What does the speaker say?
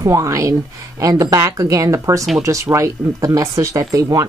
Twine. And the back, again, the person will just write the message that they want.